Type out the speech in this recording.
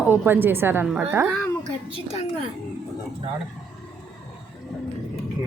Open చేశారనమాట. ఖచ్చితంగా.